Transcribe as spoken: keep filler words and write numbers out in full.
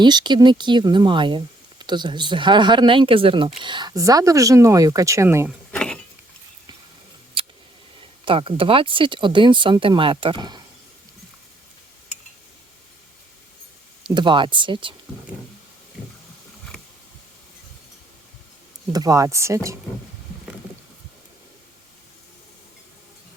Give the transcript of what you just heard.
Ні шкідників немає. Тобто гарненьке зерно. За довжиною качани. Так, двадцять один сантиметр. двадцять. двадцять.